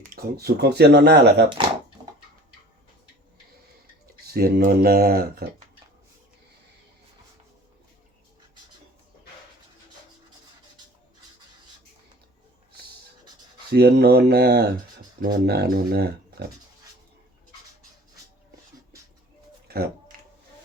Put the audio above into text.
ของสูตรของเซียนนอนหน้าล่ะครับ เซียนนอนนาครับ เซียนนอนนาครับนอนนานอนนาครับ ครับ